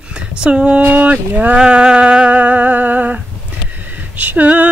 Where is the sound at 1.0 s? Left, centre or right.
Right.